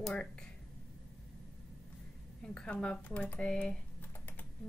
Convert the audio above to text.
Work and come up with a